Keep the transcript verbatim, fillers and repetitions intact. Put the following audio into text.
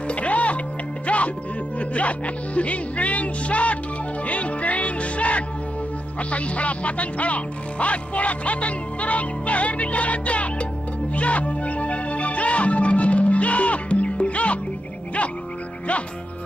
जा जा जा, इंक्रीन शॉट, इंक्रीन शॉट। पतन झड़ा पतन झड़ा, हाथ पोड़ा खातन तुरंत बाहर निकाला। जा जा जा जा जा जा जा।